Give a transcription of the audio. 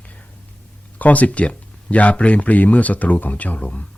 ข้อ 17 อย่าเปรมปรีเมื่อศัตรูของเจ้าล้ม